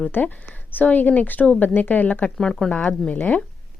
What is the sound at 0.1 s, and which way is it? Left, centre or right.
Speech, left.